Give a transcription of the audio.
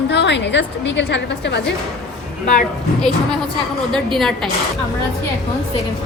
সন্ধ্যা হয়নি, জাস্ট বিকেল 5:30 বাজে, বাট এই সময় হচ্ছে এখন ওদের ডিনার টাইম। আমরা আছি এখন সেকেন্ড।